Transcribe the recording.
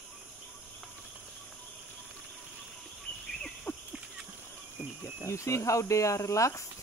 You see how they are relaxed?